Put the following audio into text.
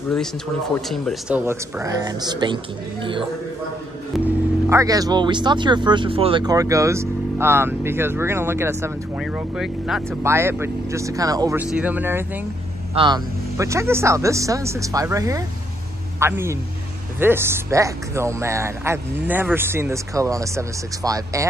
Released in 2014, but it still looks brand spanking new. All right, guys, well, we stopped here first before the car goes, because we're gonna look at a 720 real quick. Not to buy it, but just to kind of oversee them and everything. But check this out, this 765 right here. I mean, this spec though, man, I've never seen this color on a 765.